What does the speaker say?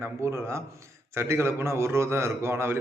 நம்ம ஊர்லலாம் சட்டி கலப்புனா 1 ரூபா தான் இருக்கும். ஆனால் வெளி.